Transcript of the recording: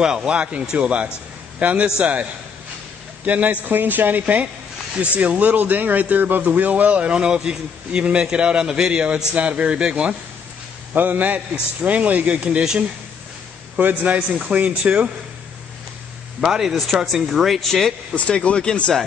Well, locking toolbox. Down this side, get a nice clean shiny paint. You see a little ding right there above the wheel well. I don't know if you can even make it out on the video. It's not a very big one. Other than that, extremely good condition. Hood's nice and clean too. Body of this truck's in great shape. Let's take a look inside.